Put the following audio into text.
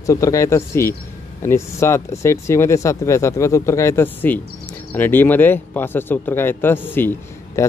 उत्तर काय येतं? सी. आणि 7 सेट सीमध्ये सातव्याचं उत्तर काय येतं? सी. आणि डीमध्ये 65चं उत्तर काय येतं? सी. त्या.